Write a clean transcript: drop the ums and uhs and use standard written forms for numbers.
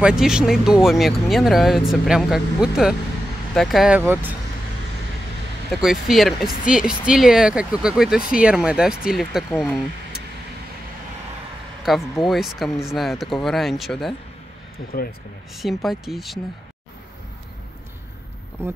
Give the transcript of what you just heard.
Симпатичный домик. Мне нравится. Прям как будто такая вот... Такой ферм... В стиле какой-то фермы, да? В стиле в таком ковбойском, не знаю, такого ранчо, да? Украинском. Симпатично. Вот.